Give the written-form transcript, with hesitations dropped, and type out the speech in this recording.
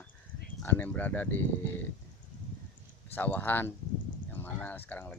Ane berada di pesawahan yang mana sekarang lagi.